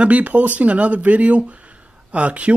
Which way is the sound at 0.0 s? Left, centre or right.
Right.